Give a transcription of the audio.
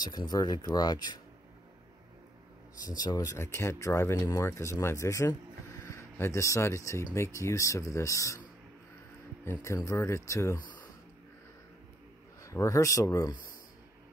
It's a converted garage. Since I can't drive anymore because of my vision, I decided to make use of this and convert it to a rehearsal room.